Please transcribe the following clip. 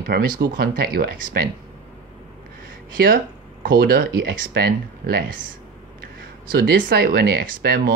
Primary school contact, it will expand. Here, colder, it expand less. So this side, when it expand more,